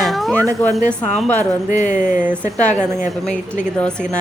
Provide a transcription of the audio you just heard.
எனக்கு வந்து சாம்பார் வந்து செட் ஆகாதுங்க எப்போவுமே இட்லிக்கு தோசைக்கு. நான்.